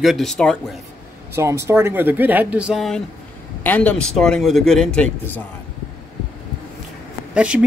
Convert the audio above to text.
Good to start with. So I'm starting with a good head design, and I'm starting with a good intake design. That should be